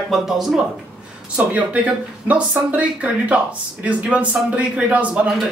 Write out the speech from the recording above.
1,100. So we have taken now sundry creditors. It is given sundry creditors 100.